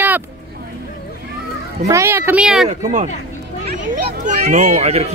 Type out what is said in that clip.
Up. Come on. Freya, come here. Freya, come on. No, I gotta keep.